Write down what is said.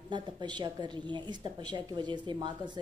इतना तपस्या कर रही हैं, इस तपस्या की वजह से माँ का।